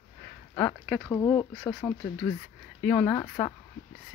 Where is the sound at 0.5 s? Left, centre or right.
Centre.